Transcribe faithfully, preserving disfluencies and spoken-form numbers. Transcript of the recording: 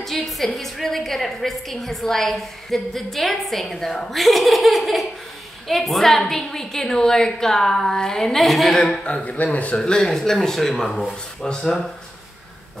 Judson, he's really good at risking his life. The, the dancing, though. It's What? Something we can work on. You didn't. Okay, let me show you. Let me, let me show you my moves. What's up?